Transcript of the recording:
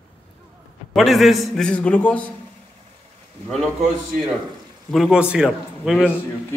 What is this? This is glucose? Glucose syrup. Glucose syrup. We will.